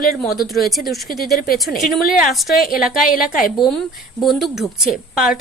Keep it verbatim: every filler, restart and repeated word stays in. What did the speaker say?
মদত রয়েছে দুষ্কৃতীদের পেছনে। তৃণমূলের আশ্রয়ে এলাকায় এলাকায় বোম বন্দুক ঢুকছে। পাল্টা।